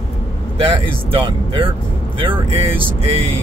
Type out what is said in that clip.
That is done. There is a